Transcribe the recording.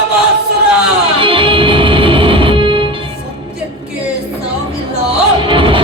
ಸತ್ಯಕ್ಕೆ ಸಾವಿಲ್ಲ.